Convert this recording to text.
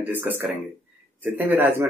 Discuss करेंगे। जितने भी राज्य में।